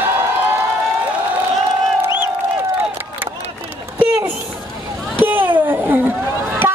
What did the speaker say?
के।